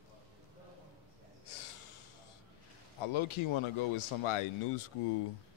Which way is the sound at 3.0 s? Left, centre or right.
Left.